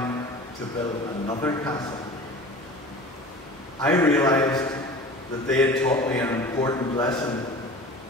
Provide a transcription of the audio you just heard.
To build another castle. I realized that they had taught me an important lesson.